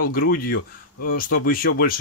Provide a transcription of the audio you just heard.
Грудью, чтобы еще больше.